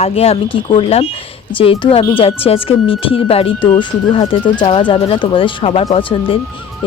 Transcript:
আগে আমি কি করলাম, যেহেতু আমি যাচ্ছি আজকে মিঠির বাড়ি, তো শুধু হাতে তো যাওয়া যাবে না, তোমাদের সবার পছন্দের।